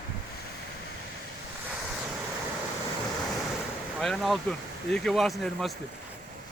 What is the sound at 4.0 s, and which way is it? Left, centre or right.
Speech, centre.